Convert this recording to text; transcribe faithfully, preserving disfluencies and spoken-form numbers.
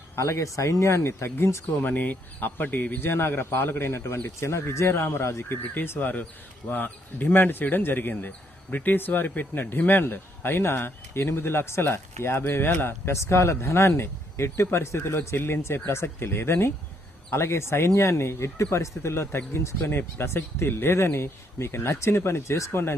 అలాగే సైన్యాన్ని తగ్గించుకోమని అప్పటి విజయనగర పాలకుడైనటువంటి చిన్న విజయరామరాజుకి బ్రిటిష్ వారు వా- డిమాండ్ చేయడం జరిగింది. బ్రిటిష్ వారు పెట్టిన డిమాండ్ అయినా ఎనిమిది లక్షల యాభై వేల పెస్కాల ధనాన్ని ఎట్టి పరిస్థితుల్లో చెల్లించే ప్రసక్తి లేదని, అలాగే సైన్యాన్ని ఎట్టి పరిస్థితుల్లో తగ్గించుకునే ప్రసక్తి లేదని, మీకు నచ్చిన పని చేసుకోండి.